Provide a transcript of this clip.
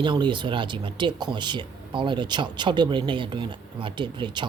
ညောင်းလေးဆွဲထားကြည့်မှာ1ခွန်8ပေါင်းလိုက်တော့6 6တစ် break 2ရက်တွင်းတယ်ဒီမှာ1 break 6။